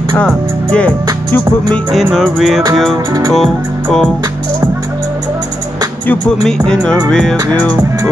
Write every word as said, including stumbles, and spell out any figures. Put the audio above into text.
Uh, yeah, you put me in the rear view. Oh, oh. You put me in the rear view.